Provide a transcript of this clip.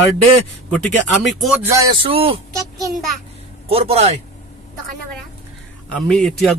Birthday, গতিকে আমি ক'ত যাই আছো? কেক কিনবা। ক'ৰ পৰাই? দোকানৰ পৰা। আমি এতিয়া।